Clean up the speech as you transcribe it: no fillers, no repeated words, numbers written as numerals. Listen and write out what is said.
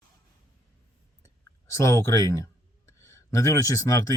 Слава Україні! Не дивлячись на активні